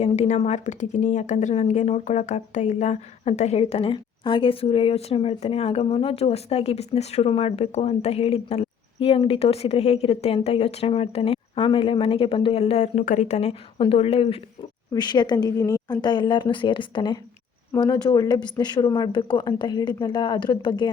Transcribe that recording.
ಅಂಗಡಿನ ಮಾರ್ಬಿಡ್ತಿದ್ದೀನಿ, ಯಾಕಂದರೆ ನನಗೆ ನೋಡ್ಕೊಳ್ಳೋಕ್ಕಾಗ್ತಾ ಇಲ್ಲ ಅಂತ ಹೇಳ್ತಾನೆ. ಹಾಗೆ ಸೂರ್ಯ ಯೋಚನೆ ಮಾಡ್ತಾನೆ. ಆಗ ಮನೋಜು ಹೊಸದಾಗಿ ಬಿಸ್ನೆಸ್ ಶುರು ಮಾಡಬೇಕು ಅಂತ ಹೇಳಿದ್ನಲ್ಲ, ಈ ಅಂಗಡಿ ತೋರಿಸಿದ್ರೆ ಹೇಗಿರುತ್ತೆ ಅಂತ ಯೋಚನೆ ಮಾಡ್ತಾನೆ. ಆಮೇಲೆ ಮನೆಗೆ ಬಂದು ಎಲ್ಲರನ್ನೂ ಕರೀತಾನೆ. ಒಂದು ಒಳ್ಳೆ ವಿಷಯ ತಂದಿದ್ದೀನಿ ಅಂತ ಎಲ್ಲರನ್ನೂ ಸೇರಿಸ್ತಾನೆ. ಮನೋಜು ಒಳ್ಳೆ ಬಿಸ್ನೆಸ್ ಶುರು ಮಾಡಬೇಕು ಅಂತ ಹೇಳಿದ್ನಲ್ಲ, ಅದ್ರದ್ದು ಬಗ್ಗೆ.